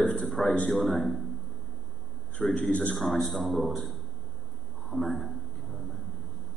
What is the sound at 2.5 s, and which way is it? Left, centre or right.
Speech, left.